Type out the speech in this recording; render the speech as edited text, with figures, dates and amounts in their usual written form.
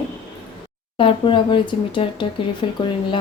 তারপর আবার এই যে মিটারটাকে রিফিল করে নিলাম।